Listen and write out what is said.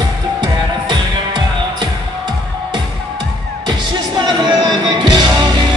The better thing around. She's smiling like a girl.